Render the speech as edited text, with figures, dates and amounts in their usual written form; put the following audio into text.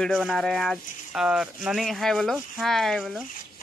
Video बना रहे हैं आज। और नोनी हाय बोलो, हाय बोलो।